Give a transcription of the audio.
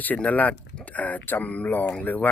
ชินราช จำลองหรือว่า